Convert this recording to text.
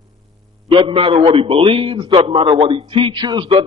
Doesn't matter what he believes, doesn't matter what he teaches, doesn't